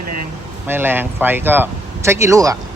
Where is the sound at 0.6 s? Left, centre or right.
Centre.